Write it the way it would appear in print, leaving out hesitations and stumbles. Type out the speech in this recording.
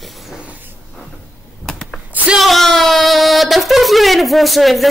So, the 4th year anniversary of this.